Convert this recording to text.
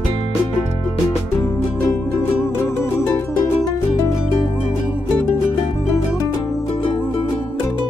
(no speech)